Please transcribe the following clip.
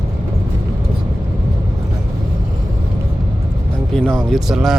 อันนั้น ทั้งพี่น้องยุทธศาลา